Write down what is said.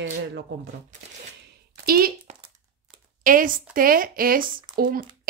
Lo compro. Y este es un